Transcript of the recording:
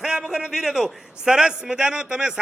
થયા વગર નથી રહેતો. સરસ મજાનો તમે.